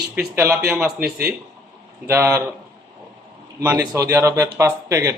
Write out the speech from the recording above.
Piece tilapia মাছ নিছি, যার মানে সৌদি আরবের 5 প্যাকেট।